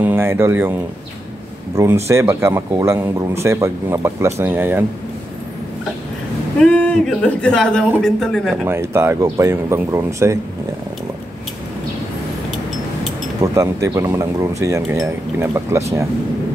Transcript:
Mga idol, yung bronze, baka makulang ang bronze pag mabaklas na niya yan. Ganda tirada mo bintal na. Maitago pa yung ibang bronze. Yan. Importante pa naman ang bronze yan, kaya binabaklas niya.